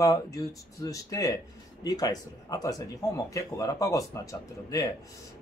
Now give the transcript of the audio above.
が流通して理解する。あとはですね、日本も結構ガラパゴスになっちゃってるんで、